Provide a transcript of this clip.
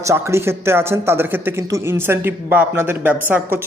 চাকরি ক্ষেত্রে আছেন তাদের ক্ষেত্রে কিন্তু ইনসেন্টিভ বা আপনাদের ব্যবসা করছেন।